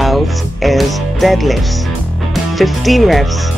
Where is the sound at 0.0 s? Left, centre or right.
Centre.